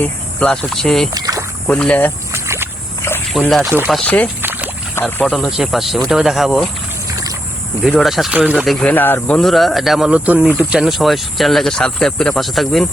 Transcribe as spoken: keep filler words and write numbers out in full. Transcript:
Plus হচ্ছে কল্যা, কল্যা আছে ও পাশে, আর পটল হচ্ছে পাশে, ওটাও দেখাবো। ভিডিওটা শেষ পর্যন্ত দেখবেন। আর বন্ধুরা, এটা আমার নতুন ইউটিউব চ্যানেল, সবাই চ্যানেলটাকে সাবস্ক্রাইব করে পাশে থাকবেন।